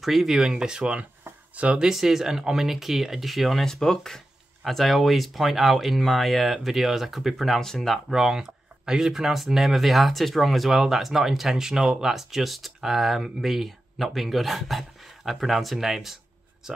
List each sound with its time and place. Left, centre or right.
0.0 s speech: centre; by 1.8 s right
1.8 s speech: centre
8.1 s speech: centre